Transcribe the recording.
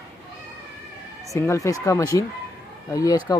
Single phase का machine. ये इसका।